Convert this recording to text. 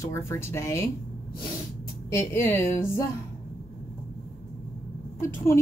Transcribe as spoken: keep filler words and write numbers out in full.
Store for today. It is the twenty.